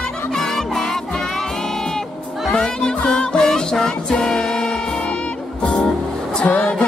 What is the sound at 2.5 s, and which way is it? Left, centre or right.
Music, centre.